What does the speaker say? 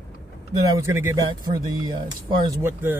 that I was going to get back for the, as far as what the